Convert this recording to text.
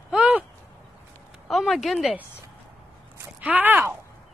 Oh! Oh my goodness. How?